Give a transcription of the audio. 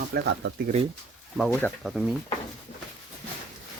आपल्या खातात तिकडे बघू शकता तुम्ही.